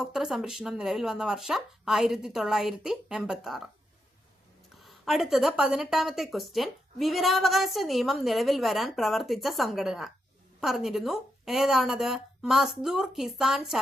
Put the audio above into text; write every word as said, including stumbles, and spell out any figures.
ഉപഭോക്തൃ സംരക്ഷണം നിലവിൽ വന്ന വർഷം ആയിരത്തി തൊള്ളായിരത്തി എൺപത്തി ആറ്. അടുത്തത് പതിനെട്ടാമത്തെ ക്വസ്റ്റ്യൻ, വിവരാവകാശ നിയമം നിലവിൽ വരാൻ പ്രവർത്തിച്ച സംഘടന പറഞ്ഞിരുന്നു. ഏതാണത്? മസ്ദൂർ കിസാൻ.